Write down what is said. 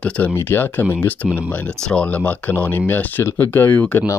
ሚዲያ ከመንግስት ምንም አይነት ስራውን ለማከናወን የሚያስችል ህጋዊ እውቅና